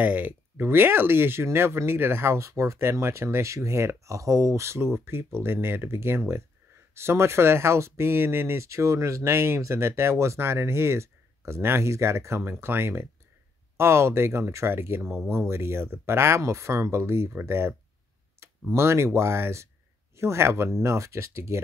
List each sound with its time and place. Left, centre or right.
0.0 s speech: right
18.4 s clicking: right
18.8 s speech: right